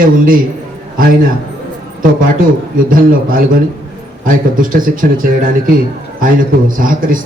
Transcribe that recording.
ఉండి ఆయనతో పాటు యుద్ధంలో పాల్గొని ఆ యొక్క దుష్ట శిక్షణ చేయడానికి ఆయనకు సహకరిస్తూ.